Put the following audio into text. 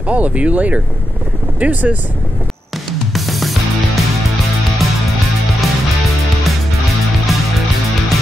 All of you later. Deuces.